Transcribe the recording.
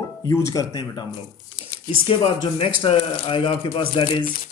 Use करते हैं बेटा हम लोग। इसके बाद जो नेक्स्ट आएगा आपके पास that is